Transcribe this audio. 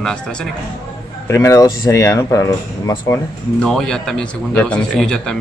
AstraZeneca. Primera dosis sería, ¿no? Para los más jóvenes. No, ya también segunda dosis. Ellos ya también.